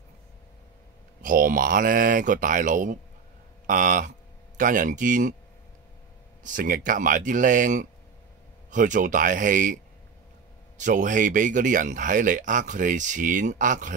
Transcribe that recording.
河馬呢個大佬啊奸人堅，成日夾埋啲𡃁去做大戲，做戲畀嗰啲人睇嚟，呃佢哋錢，呃佢。